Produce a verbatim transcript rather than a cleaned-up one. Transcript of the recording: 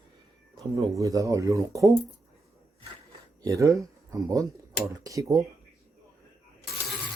텀블러 위에다가 올려놓고 얘를 한번 파워를 켜고.